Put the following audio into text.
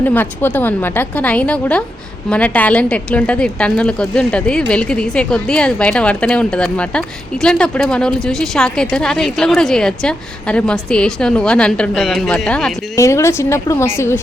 మర్చిపోతాం అనమాట. కానీ అయినా కూడా మన టాలెంట్ ఎట్లుంటుంది, టన్నుల కొద్దీ ఉంటుంది, వెలికి తీసే కొద్దీ అది బయట పడుతూనే ఉంటుంది అనమాట. ఇట్లాంటప్పుడే మన వాళ్ళు చూసి షాక్ అవుతారు, అరే ఇట్లా కూడా చేయొచ్చా, అరే మస్తు చేసినావు నువ్వు అని అంటుంటారు అనమాట. నేను కూడా చిన్నప్పుడు మస్తు.